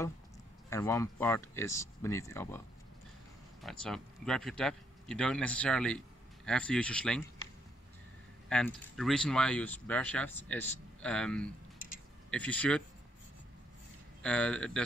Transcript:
And one part is beneath the elbow. Right, so grab your tab. You don't necessarily have to use your sling. And the reason why I use Bareshafts is if you shoot, there's